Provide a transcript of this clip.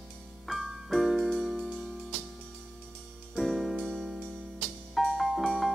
(no speech)